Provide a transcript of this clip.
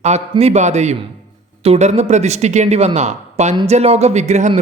അഗ്നിബാധയും തുടർന്ന് പ്രതിഷ്ഠിക്കേണ്ടി വന്ന പഞ്ചലോക വിഗ്രഹ.